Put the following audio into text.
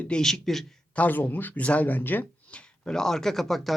Değişik bir tarz olmuş. Güzel bence. Böyle arka kapakta.